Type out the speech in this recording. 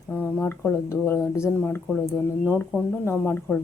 ಮಾಡ್ಕೊಳ್ಳೋದು, ಡಿಸೈನ್ ಮಾಡ್ಕೊಳ್ಳೋದು ಅನ್ನೋದು ನೋಡಿಕೊಂಡು ನಾವು ಮಾಡ್ಕೊಳ್ಬೇಕು.